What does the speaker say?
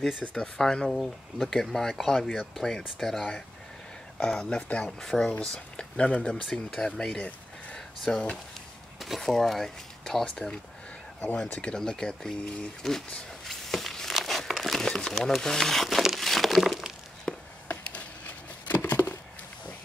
This is the final look at my Clivia plants that I left out and froze. None of them seem to have made it. So before I tossed them, I wanted to get a look at the roots. This is one of them.